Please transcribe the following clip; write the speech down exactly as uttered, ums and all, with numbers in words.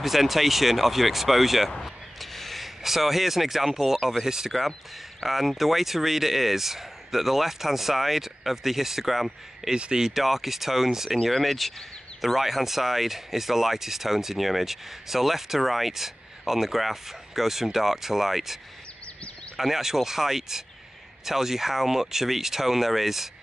Representation of your exposure. So here's an example of a histogram, and the way to read it is that the left hand side of the histogram is the darkest tones in your image, the right hand side is the lightest tones in your image. So left to right on the graph goes from dark to light, and the actual height tells you how much of each tone there is.